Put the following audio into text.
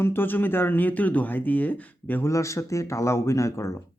জমিদার নিয়তির দোহাই দিয়ে বেহুলার সাথে টালা অভিনয় করলো।